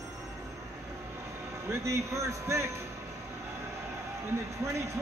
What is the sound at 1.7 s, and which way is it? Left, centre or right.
A man's voice, right.